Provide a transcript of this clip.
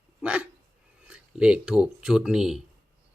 มา เลขธูปชุดนี้